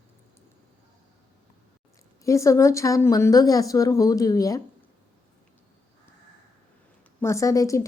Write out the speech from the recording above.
हे सगळं छान मंद गॅसवर होऊ देऊया. मसाल्याची.